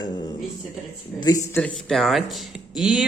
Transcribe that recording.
235. 235. І